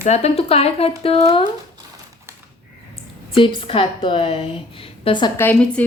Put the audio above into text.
आता तू काय खातो? चिप्स खातोय. तर सकाळी मी चिप्स.